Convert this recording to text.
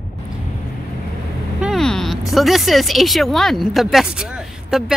So this is Asia One, the best.